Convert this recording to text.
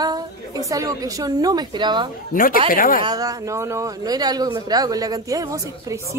Es algo que yo no me esperaba. ¿No te esperabas? Nada, no era algo que me esperaba, con la cantidad de voces preciosas.